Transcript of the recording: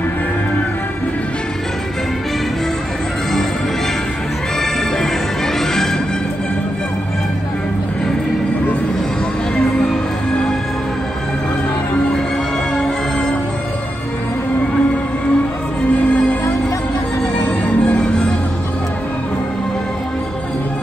(no speech)